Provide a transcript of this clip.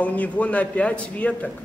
У него на 5 веток.